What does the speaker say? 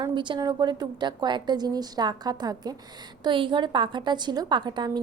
বিছানার ওপরে টুকটাক কয়েকটা জিনিস রাখা থাকে। তো এই ঘরে পাখাটা ছিল, পাখাটা আমি